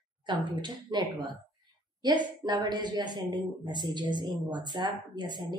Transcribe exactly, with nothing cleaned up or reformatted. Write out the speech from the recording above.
computer network. Yes, nowadays we are sending messages in WhatsApp, we are sending